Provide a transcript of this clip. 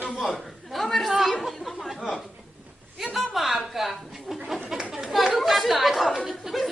Номер 7. Іномарка. Буду катати.